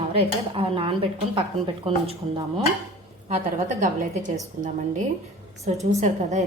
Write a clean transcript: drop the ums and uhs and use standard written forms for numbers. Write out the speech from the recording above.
Hour అయితే నానబెట్టుకొని పక్కన పెట్టుకొని ఉంచుకుందాము. ఆ తర్వాత గవ్వలైతే చేసుకుందామండి. సో చూసారు కదా.